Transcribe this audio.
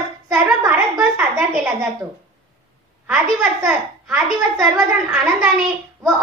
सर्व भारतभर साजरा केला जातो. हा दिवस सर्वजण आनंदाने व.